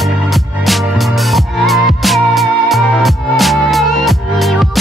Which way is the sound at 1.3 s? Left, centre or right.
Centre.